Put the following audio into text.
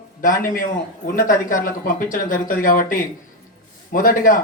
దాన్ని మేము ఉన్నత అధికారులకు పంపించడం జరుగుతుంది. కాబట్టి మొదటిగా.